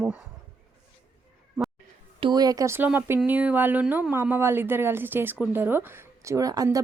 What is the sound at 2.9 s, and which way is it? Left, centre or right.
Speech, right.